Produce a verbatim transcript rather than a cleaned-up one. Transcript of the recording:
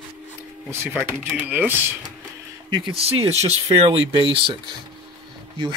Let's see if I can do this. You can see it's just fairly basic. You